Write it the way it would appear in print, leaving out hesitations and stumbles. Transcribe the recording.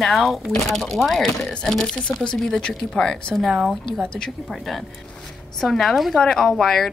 Now we have wired this, and this is supposed to be the tricky part. So now you got the tricky part done. So now that we got it all wired,